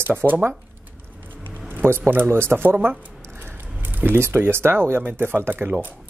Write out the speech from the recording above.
Esta forma. Puedes ponerlo de esta forma y listo, ya está. Obviamente falta que lo